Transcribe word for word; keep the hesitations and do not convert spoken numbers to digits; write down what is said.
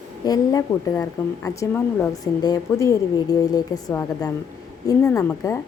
എല്ലാ കൂട്ടുകാർക്കും അച്ചുമോൻ വ്ളോഗ്സിന്റെ പുതിയൊരു വീഡിയോയിലേക്ക് സ്വാഗതം. ഇന്ന് നമുക്ക്